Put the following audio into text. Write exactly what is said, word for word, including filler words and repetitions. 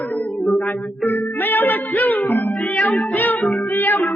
မယောမချူတယောက်ချူတယောက်။